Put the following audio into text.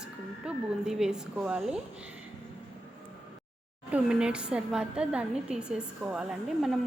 వేసుకుంటూ బూందీ వేసుకోవాలి. 2 మినిట్స్ తర్వాత దాన్ని తీసేసుకోవాలండి. మనం.